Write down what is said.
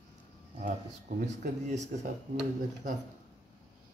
आप इसको मिक्स कर दीजिए इसके साथ, पूरे के साथ।